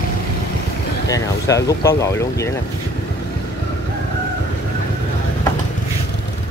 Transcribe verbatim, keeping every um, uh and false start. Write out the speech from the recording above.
Xe nào sơ rút có rồi luôn gì đó nè.